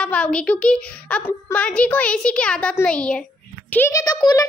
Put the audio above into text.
पाओगे, क्योंकि अब माँ जी को एसी की आदत नहीं है। ठीक है, तो कूलर।